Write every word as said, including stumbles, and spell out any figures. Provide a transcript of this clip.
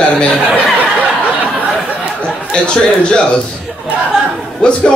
Out of me at Trader Joe's. What's going